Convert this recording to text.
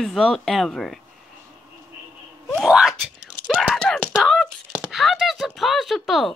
Vote ever. What? 100 votes? How is it possible?